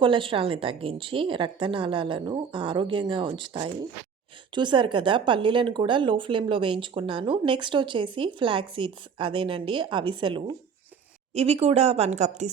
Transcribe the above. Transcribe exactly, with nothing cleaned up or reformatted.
కొలెస్ట్రాల్ని తగ్గించి రక్తనాళాలను ఆరోగ్యంగా ఉంచుతాయి. చూసారు కదా, పల్లీలను కూడా లో ఫ్లేమ్లో వేయించుకున్నాను. నెక్స్ట్ వచ్చేసి ఫ్లాక్స్ సీడ్స్, అదేనండి అవిసెలు. ఇవి కూడా వన్ కప్.